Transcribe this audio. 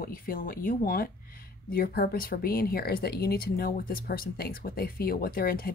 What you feel and what you want. Your purpose for being here is that you need to know what this person thinks, what they feel, what their intention.